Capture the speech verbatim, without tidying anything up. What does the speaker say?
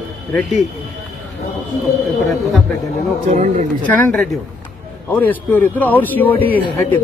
ರೆಡ್ಡಿ, ಪ್ರತಾಪ್ ರೆಡ್ಡಿ ಅಲ್ಲೇನೋ, ಚರಣ್ ರೆಡ್ಡಿ. ಚರಣ್ ರೆಡ್ಡಿ ಅವರು, ಅವರು ಎಸ್ ಪಿ ಅವರು ಇದ್ರು. ಅವ್ರು C O D head ಇದ್ರು.